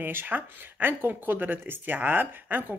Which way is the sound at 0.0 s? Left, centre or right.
Right.